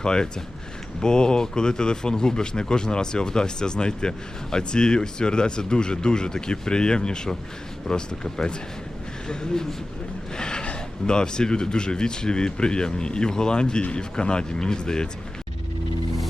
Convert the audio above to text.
Бо коли телефон губиш, не кожен раз його вдасться знайти. А ці стюардеси дуже-дуже такі приємні, що просто капець. Да, всі люди дуже вічливі і приємні. І в Голландії, і в Канаді, мені здається.